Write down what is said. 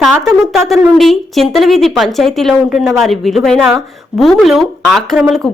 తాత ముత్తాతల నుండి చింతలవీధి పంచాయతీలో ఉంటున్న వారి విలువైన భూములు ఆక్రమణకు